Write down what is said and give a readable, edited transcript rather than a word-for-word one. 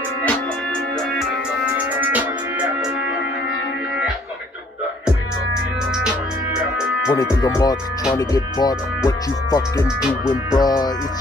Running through the muck, trying to get buck. What you fucking doing, bruh? It's